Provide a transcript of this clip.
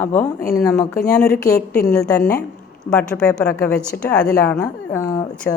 അപ്പോൾ ഇനി നമുക്ക് ഞാനൊരു കേക്ക് ടിന്നിൽ തന്നെ ബട്ടർ പേപ്പറൊക്കെ വെച്ചിട്ട് അതിലാണ്.